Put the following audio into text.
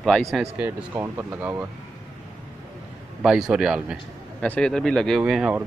Price है इसके, discount पर लगा हुआ है 2200 रियाल में। वैसे इधर भी लगे हुए हैं और।